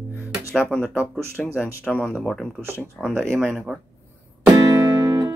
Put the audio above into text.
Slap on the top two strings and strum on the bottom two strings on the A minor chord.